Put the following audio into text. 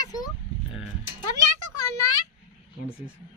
कौन सी?